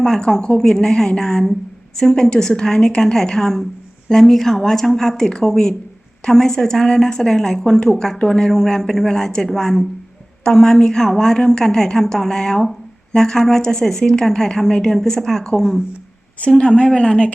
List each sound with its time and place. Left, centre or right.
0.0 s a woman's voice: centre
16.4 s speech: left